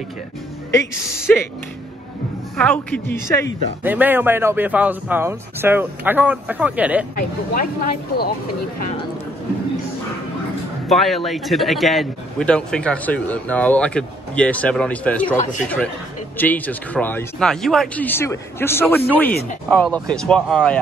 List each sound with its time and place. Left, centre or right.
1.2 s speech: centre
2.6 s speech: centre
3.8 s speech: centre
7.2 s speech: left
10.9 s a man's voice: centre
16.3 s speech: centre